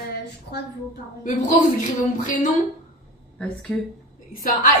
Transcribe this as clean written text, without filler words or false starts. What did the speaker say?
Je crois que vos parents. Mais pourquoi vous écrivez mon prénom? Parce que. C'est un A.